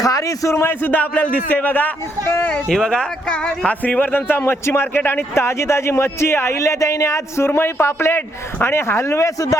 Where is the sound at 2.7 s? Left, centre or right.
Centre.